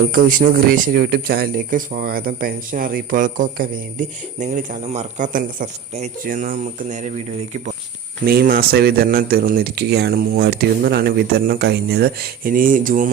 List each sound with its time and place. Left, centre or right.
0.1 s speech: right
8.2 s speech: right